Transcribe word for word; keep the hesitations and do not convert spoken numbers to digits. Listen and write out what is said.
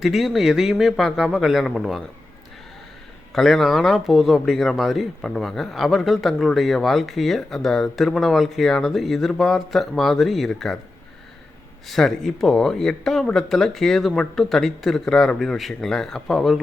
திடீர்னு எதையுமே பார்க்காம கல்யாணம் பண்ணுவாங்க. கல்யாணம் ஆனால் போதும் அப்படிங்கிற மாதிரி பண்ணுவாங்க. அவர்கள் தங்களுடைய வாழ்க்கையை, அந்த திருமண வாழ்க்கையானது எதிர்பார்த்த மாதிரி இருக்காது. சரி, இப்போது எட்டாம் இடத்துல கேது மட்டும் தனித்து இருக்கிறார் அப்படின்னு வச்சுக்கோங்களேன். அப்போ அவர்கள்.